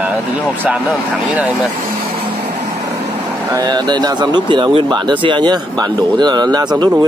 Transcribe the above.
Từ cái hộp sàn nó thẳng như này mà. Đây na răng đúc thì là nguyên bản cho xe nhé, bản đổ thì là na răng đúc là nguyên.